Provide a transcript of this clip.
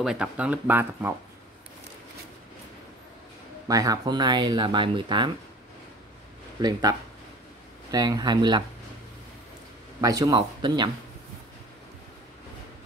Bài tập toán lớp 3 tập 1. Bài học hôm nay là bài 18, luyện tập trang 25. Bài số 1, tính nhẩm.